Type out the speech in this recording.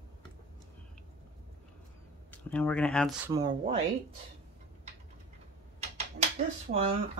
Now we're going to add some more white. And this one,